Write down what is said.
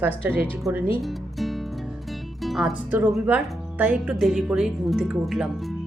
ব্রেকফাস্টটা রেডি করে নিই। আজ তো রবিবার, তাই একটু দেরি করেই ঘুম থেকে উঠলাম।